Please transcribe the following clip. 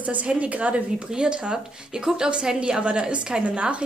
Das Handy gerade vibriert habt. Ihr guckt aufs Handy, aber da ist keine Nachricht.